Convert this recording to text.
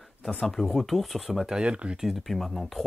C'est un simple retour sur ce matériel que j'utilise depuis maintenant 3